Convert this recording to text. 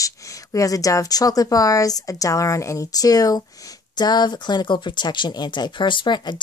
We have the Dove chocolate bars, $1 on any two. Dove Clinical Protection Antiperspirant, $1.